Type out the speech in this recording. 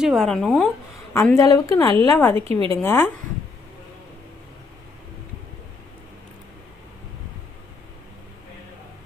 வரணும். அந்த அளவுக்கு நல்லா வதக்கி விடுங்க.